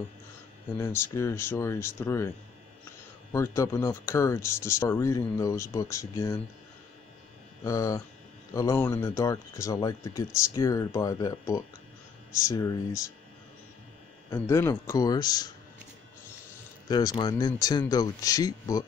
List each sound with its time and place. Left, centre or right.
0.7 s speech: centre
3.3 s speech: centre
7.6 s speech: centre
14.3 s speech: centre
16.8 s speech: centre